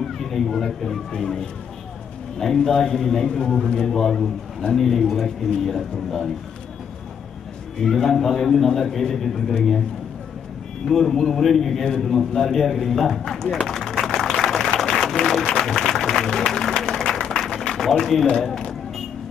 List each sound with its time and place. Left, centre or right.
0.0 s a man's voice: centre
7.8 s a man's voice: centre
10.9 s a man's voice: centre
13.7 s a sound: centre
15.4 s music: centre
17.3 s a sound: centre